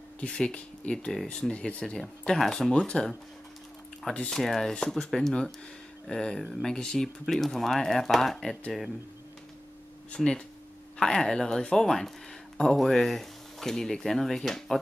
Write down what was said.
De fik sådan et headset her. Det har jeg så modtaget, og det ser super spændende ud. Man kan sige, at problemet for mig er bare, at sådan et har jeg allerede i forvejen, og kan lige lægge det andet væk her. Og